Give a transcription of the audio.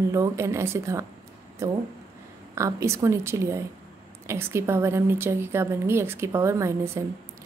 Log n ऐसे था, तो आप इसको नीचे ले आए, x की पावर m नीचे की क्या बन गई, x की power minus M.